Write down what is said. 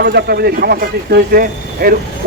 যাত্রার মধ্যে সমস্যা সৃষ্টি হয়েছে এর।